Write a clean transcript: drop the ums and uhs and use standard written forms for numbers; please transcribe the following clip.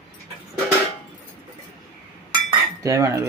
தேவையான அளவு.